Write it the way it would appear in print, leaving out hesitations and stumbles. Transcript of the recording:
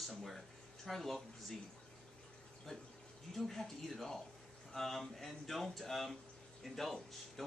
Somewhere, try the local cuisine. But you don't have to eat it all. And don't indulge. Don't.